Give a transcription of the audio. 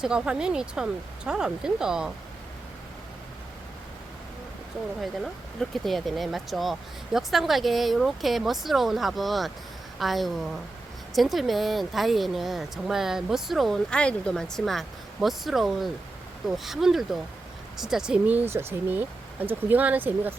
제가 화면이 참 잘 안 된다. 이쪽으로 가야 되나? 이렇게 돼야 되네. 맞죠? 역삼각에 이렇게 멋스러운 화분. 아유, 젠틀맨 다이에는 정말 멋스러운 아이들도 많지만 멋스러운 또 화분들도 진짜 재미죠. 재미. 완전 구경하는 재미가.